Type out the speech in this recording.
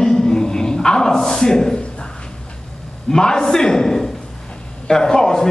I'm a sinner. My sin have caused me.